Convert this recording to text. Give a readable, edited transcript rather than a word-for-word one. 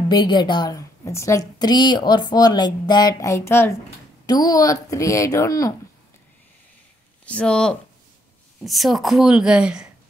Big at all. It's like 3 or 4 like that. I thought 2 or 3, I don't know. So, it's so cool, guys.